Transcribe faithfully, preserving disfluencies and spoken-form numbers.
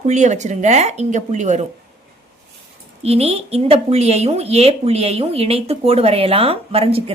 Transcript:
புள்ளியை வச்சிருங்க, இங்க புள்ளி வரும். இனி இந்த புள்ளியையும் ஏ புள்ளியையும் இணைத்து கோடு வரையலாம். வரைஞ்சிக்கிறேன்.